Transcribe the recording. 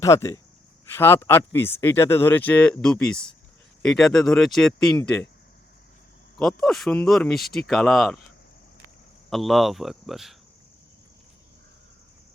হাতে 7-8 পিস, এইটাতে ধরেছে 2 পিস, এইটাতে ধরেছে 3টে। কত সুন্দর মিষ্টি কালার, আল্লাহু আকবার।